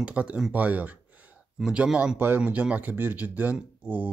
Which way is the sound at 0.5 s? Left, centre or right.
Right.